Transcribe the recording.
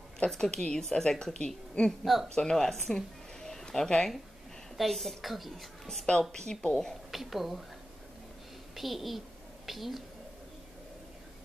That's cookies. I said cookie. Oh. So no S. Okay. I thought you said cookies. Spell people. People. P-E-P.